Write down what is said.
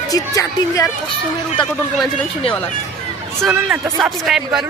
चिच्याटिन्छ यार, कसो मेरो उताको टोलको मान्छेले पनि सुन्यो होला। सुन्नु न त, सब्सक्राइब गर्नु।